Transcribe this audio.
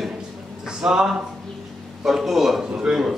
За. Партула.